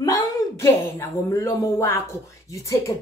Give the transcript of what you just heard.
Mawungena ngomlomo wakho, you take a